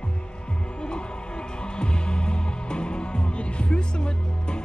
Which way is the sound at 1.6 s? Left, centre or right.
Left.